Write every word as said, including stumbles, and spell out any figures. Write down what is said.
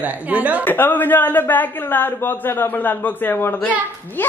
You know? അപ്പൊ കുഞ്ഞോൾ, എന്റെ ബാക്കിലുള്ള ആ ഒരു ബോക്സ് ആണ് നമ്മൾ അൺബോക്സ് ചെയ്യാൻ പോണത്.